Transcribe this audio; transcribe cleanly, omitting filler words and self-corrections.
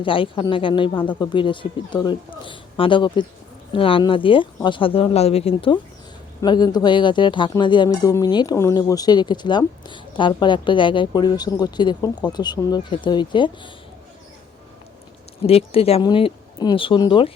যাই খান না কেন এই বাঁধাকপির রেসিপি তো বাঁধাকপির রান্না দিয়ে অসাধারণ লাগবে কিন্তু। আমার কিন্তু হয়ে গেছে। ঢাকনা দিয়ে আমি 2 মিনিট উনুনে বসিয়ে রেখেছিলাম। তারপর একটা জায়গায় পরিবেশন করছি। দেখুন কত সুন্দর খেতে হয়েছে, দেখতে যেমনই সুন্দর।